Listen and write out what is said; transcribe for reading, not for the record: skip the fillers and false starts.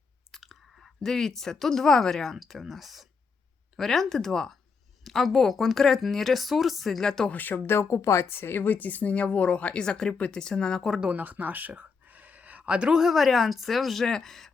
Дивіться, тут два варіанти у нас. Варіанти два. Або конкретні ресурси для того, щоб деокупація і витіснення ворога і закріпитися на кордонах наших. А другий варіант — це вже